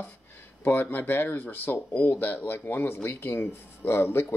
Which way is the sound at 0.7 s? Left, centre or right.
Left.